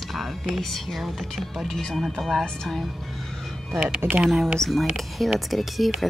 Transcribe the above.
vase here with the two budgies on it the last time. But again, I wasn't like, hey, let's get a key for